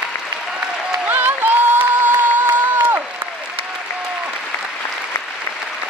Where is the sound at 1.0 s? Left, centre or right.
Right.